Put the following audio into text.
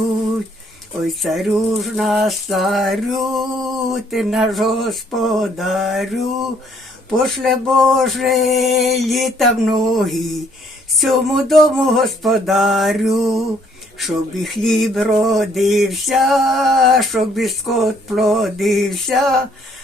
Ой, царю ж наш царю, ти наш господарю, пошле, Боже, літа многі, цьому дому господарю, щоб і хліб родився, щоб і скот плодився.